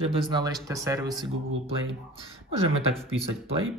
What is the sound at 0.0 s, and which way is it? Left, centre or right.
Speech, centre.